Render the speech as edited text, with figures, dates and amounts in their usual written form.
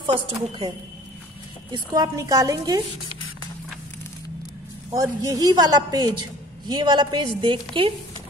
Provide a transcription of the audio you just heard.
First book है, इसको आप निकालेंगे और यही वाला पेज, ये वाला पेज देख के।